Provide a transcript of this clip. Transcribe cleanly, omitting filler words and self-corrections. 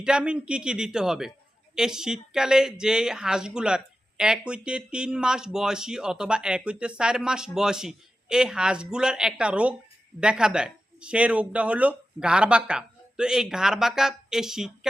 Vitamin কি কি দিতে হবে? এই শীতকালে যে হাঁসগুলার 1 হইতে 3 মাস বয়সী অথবা 1 হইতে 4 মাস বয়সী এই হাঁসগুলার একটা রোগ দেখা দেয়, সেই রোগটা হলো ঘাড় বাঁকা। তো এই ঘাড় বাঁকা এই শীতকালে।